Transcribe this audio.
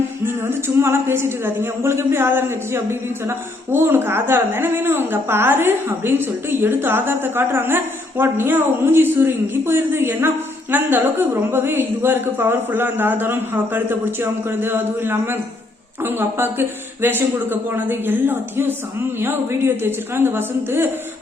நீங்க வந்து சும்மாலாம் பேசிட்டு இருக்காதீங்க, உங்களுக்கு எப்படி ஆதாரம் கிடைச்சிச்சு அப்படி இப்படின்னு சொன்னா, ஓ உனக்கு ஆதாரம் தானே வேணும், அங்க பாரு அப்படின்னு சொல்லிட்டு எடுத்து ஆதாரத்தை காட்டுறாங்க. உடனே அவ மூஞ்சி சுருங்கி போயிருது. ஏன்னா அந்த அளவுக்கு ரொம்பவே இதுவா இருக்கு, பவர்ஃபுல்லா அந்த ஆதாரம். அவ கழுத்தை பிடிச்சி அமுக்குறது, அதுவும் இல்லாம அவங்க அப்பாவுக்கு வேஷம் கொடுக்க போனது எல்லாத்தையும் செம்மையா வீடியோ எடுத்து வச்சிருக்காங்க அந்த வசந்த்.